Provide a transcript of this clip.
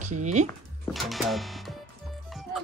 Aqui.